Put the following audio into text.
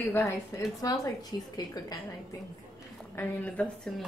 You guys, it smells like cheesecake again, I think. I mean, it does to me.